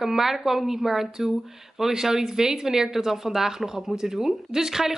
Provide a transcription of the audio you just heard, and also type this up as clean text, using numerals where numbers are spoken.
Maar daar kwam ik niet meer aan toe. Want ik zou niet weten wanneer ik dat dan vandaag nog had moeten doen. Dus ik ga jullie